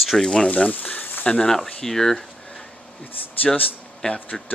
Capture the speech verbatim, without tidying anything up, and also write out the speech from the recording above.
Tree, one of them. And then out here, it's just after